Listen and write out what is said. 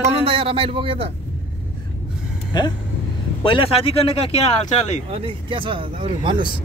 बोल्नु त यहाँ रमाइलो भयो त। हैं? पहिला शादी करने का क्या हालचाल है? अनि के छ अरू भन्नुहोस्।